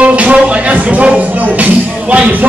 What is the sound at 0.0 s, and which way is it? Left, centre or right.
Music, right.